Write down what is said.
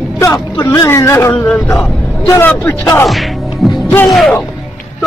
ٹپ نہیں لگن دیندا۔ چلو پچھاں، چلو۔